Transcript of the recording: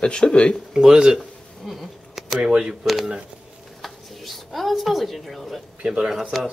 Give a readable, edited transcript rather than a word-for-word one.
It should be. What is it? I mean, what did you put in there? Oh, it smells like ginger a little bit. Peanut butter and hot sauce?